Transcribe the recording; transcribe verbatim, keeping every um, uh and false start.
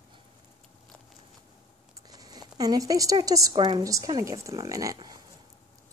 And if they start to squirm, just kind of give them a minute.